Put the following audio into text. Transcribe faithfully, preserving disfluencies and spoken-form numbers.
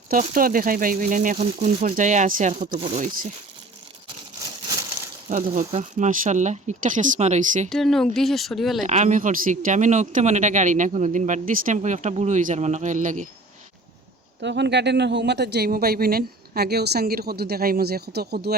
তক্ত দেখাই পাইবি না এখন কোন পর্যায়ে আছে আর কত বড় হয়েছে। দেখো, মাশাল্লাহ, একটা খেসমা রয়েছে। এটা নখ দিয়ে শেষ করি ফেলাইছি। আমি করছি একটা, আমি নখতে মানে এটা গাড়ি না কোনোদিন, but this time কই একটা বুড়ো হয়ে যার মনে হয় লাগে। তখন গার্ডেনের হৌমাতার যাইমো পাইবি নেন, আগে উসাঙ্গির কদু দেখাইমো যে কত কদু।